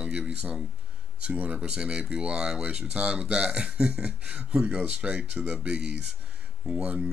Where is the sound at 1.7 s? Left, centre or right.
Centre.